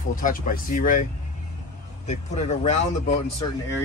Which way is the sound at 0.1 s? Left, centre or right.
Left.